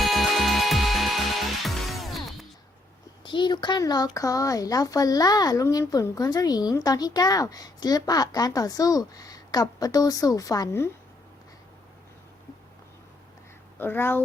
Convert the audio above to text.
ที่ทุกท่านรอคอย ลาฟอลล่าโรงเรียนฝุ่นคนเจ้าหญิงตอนที่ 9 ศิลปะการต่อสู้กับประตูสู่ฝัน เรา